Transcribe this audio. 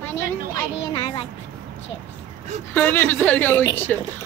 My name is Eddie and I like chips. My name is Eddie, I like chips.